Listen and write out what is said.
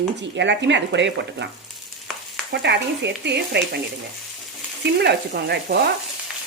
இஞ்சி எல்லாத்தையுமே அது கூடவே போட்டுக்கலாம். போட்டு அதையும் சேர்த்து ஃப்ரை பண்ணிவிடுங்க. சிம்மில் வச்சுக்கோங்க. இப்போது.